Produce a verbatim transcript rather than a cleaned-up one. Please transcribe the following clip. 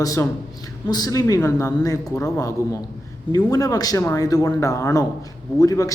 ദിവസം മുസ്ലിമീങ്ങൾ നന്നേ കുറവാകുമോ? ന്യൂനപക്ഷമായതുകൊണ്ടാണോ ഭൂരിപക്ഷ?